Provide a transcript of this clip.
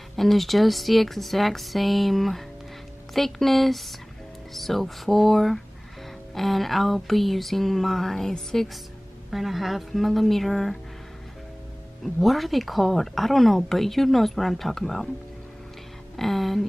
And it's just the exact same thickness, so 4, and I'll be using my 6.5 millimeter, what are they called? I don't know, but you know what I'm talking about. And